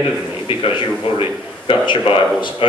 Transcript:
Of me because you've already got your Bibles.